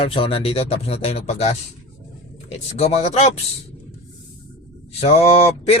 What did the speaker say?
So nandito, tapos na tayo nagpagas. Let's go, mga katrops! So, pero